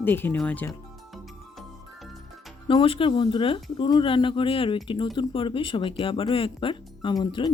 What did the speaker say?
দেখে নেওয়া যাক। নমস্কার বন্ধুরা, রুনুর রান্নাঘরে আরও একটি নতুন পর্বে সবাইকে আবারও একবার আমন্ত্রণ।